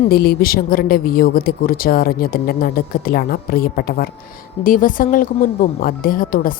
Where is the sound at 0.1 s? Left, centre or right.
Left.